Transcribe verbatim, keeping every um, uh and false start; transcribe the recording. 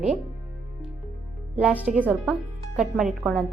ಲಾಸ್ಟಿಗೆ ಸ್ವಲ್ಪ ಕಟ್ ಮಾಡಿ ಇಟ್ಕೊಂಡಂಥ.